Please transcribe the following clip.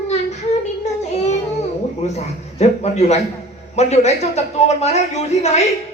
งานผ้านิดนึงเอง โอ้ยอุรสาเดี๋ยวมันอยู่ไหน มันอยู่ไหนเจ้าจับตัวมันมาแล้วอยู่ที่ไหน